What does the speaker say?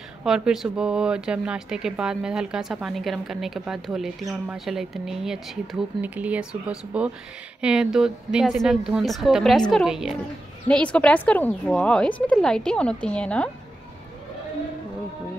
और फिर सुबह जब नाश्ते के बाद मैं हल्का सा पानी गर्म करने के बाद धो लेती हूँ। और माशाल्लाह इतनी ही अच्छी धूप निकली है सुबह सुबह, 2 दिन से ना धुंध ख़त्म ही हो गई है। नहीं, इसको प्रेस करूँ? वाह, इसमें तो लाइटें ऑन होती हैं ना।